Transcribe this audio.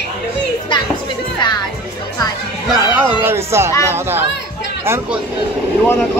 That was really sad. Like, No, that was very sad. No. And you wanna